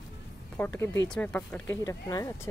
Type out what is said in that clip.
Pot के बीच में पकड़ के ही रखना है अच्छे।